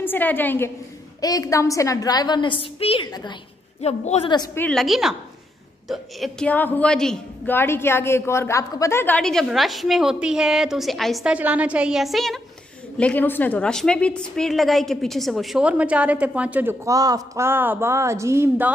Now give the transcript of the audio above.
से रह जाएंगे। एकदम से ना ड्राइवर ने स्पीड लगाई, जब बहुत ज़्यादा स्पीड लगी ना तो क्या हुआ जी, गाड़ी के आगे एक और, आपको पता है गाड़ी जब रश में होती है तो उसे आहिस्ता चलाना चाहिए, ऐसे ही है ना, लेकिन उसने तो रश में भी स्पीड लगाई कि पीछे से वो शोर मचा रहे थे पांचों, जो काफ ता बा जीम।